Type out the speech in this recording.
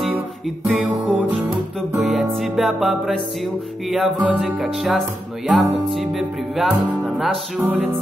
И ты уходишь, будто бы я тебя попросил. И я вроде как счастлив, но явно к тебе привязан. На нашей улице.